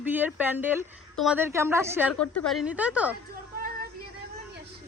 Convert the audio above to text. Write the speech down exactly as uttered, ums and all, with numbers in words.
বিয়ের প্যান্ডেল তোমাদেরকে আমরা শেয়ার করতে পারিনি, তাই তো?